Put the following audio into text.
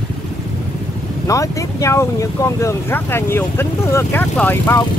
Nói tiếp nhau những con đường rất là nhiều. Kính thưa các loại bao.